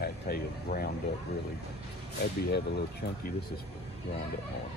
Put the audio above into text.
Pate is ground up really. That'd be have a little chunky. This is ground up more.